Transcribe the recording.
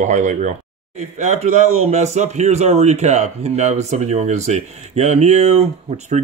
Highlight reel. After that little mess up, here's our recap. And that was something you weren't going to see. You got a Mew, which is pretty